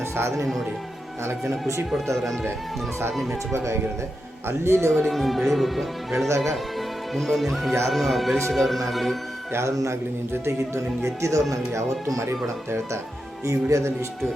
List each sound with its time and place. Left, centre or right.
0.2 s speech: right
2.1 s speech: centre
3.5 s speech: right
4.4 s speech: right
4.9 s a man's voice: centre
9.5 s speech: right
13.4 s speech: right